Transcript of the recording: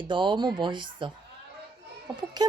너무 멋있어.